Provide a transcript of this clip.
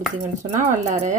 கொடுத்தீங்கன்னு சொன்னால் வல்லாரை.